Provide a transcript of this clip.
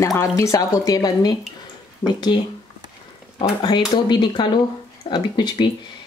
हाथ भी साफ होते हैं बाद में, देखिए। और है तो भी निकालो अभी कुछ भी।